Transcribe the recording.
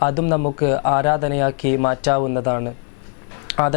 അതും നമുക്ക് ആരാധനയാക്കി മാറ്റാവുന്നതാണ്.